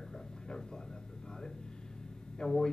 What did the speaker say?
Aircraft. I never thought nothing about it. And when we